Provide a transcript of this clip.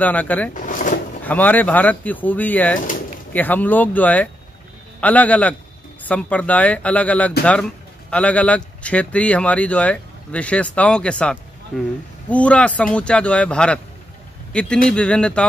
ना करें। हमारे भारत की खूबी यह है कि हम लोग जो है अलग अलग संप्रदाय, अलग अलग धर्म, अलग अलग क्षेत्रीय हमारी जो है विशेषताओं के साथ पूरा समूचा जो है भारत इतनी विभिन्नताओं।